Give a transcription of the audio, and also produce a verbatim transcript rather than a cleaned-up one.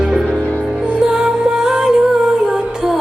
Намалюю.